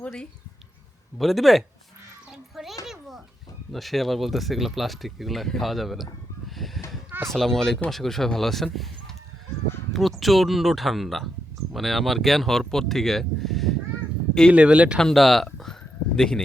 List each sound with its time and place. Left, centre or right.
1.2 s speech: centre
2.8 s children playing: centre
3.7 s speech: centre
14.5 s speech: centre
14.9 s a sound: centre